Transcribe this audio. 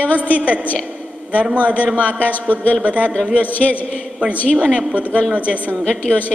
વ્યવસ્થિત જ છે. ધર્મ, અધર્મ, આકાશ, પૂતગલ બધા દ્રવ્યો છે જ, પણ જીવ અને પૂતગલનો જે સંઘટ્યો છે.